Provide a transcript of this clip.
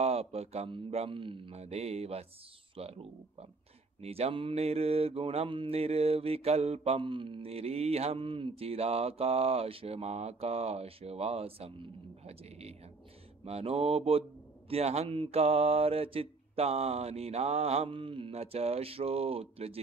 व्यापकं ब्रह्मदेवस्वरूपं निजं निर्गुणं निर्विकल्पं निरीहं चिदाकाशमाकाशवासं भजेऽहं। मनोबुद्ध्यहङ्कारचित्तानि नाहं न च श्रोत्रजिह्वा।